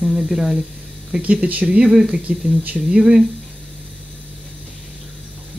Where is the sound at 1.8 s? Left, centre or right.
Centre.